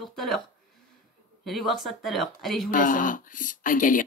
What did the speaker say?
Tout à l'heure. J'allais voir ça tout à l'heure. Allez, je vous laisse. Hein. À galérer.